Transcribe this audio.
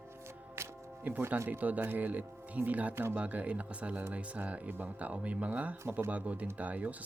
Importante ito dahil hindi lahat ng bagay ay nakasalalay sa ibang tao. May mga mapabago din tayo sa